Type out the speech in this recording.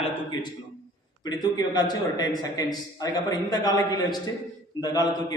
தூக்கி வச்சுக்கணும். இப்படி தூக்கி உட்காந்து ஒரு 10 செகண்ட்ஸ். அதுக்கப்புறம் இந்த காலை கீழே வச்சுட்டு இந்த காலை தூக்கி.